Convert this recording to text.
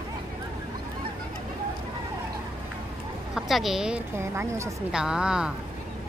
갑자기 이렇게 많이 오셨습니다.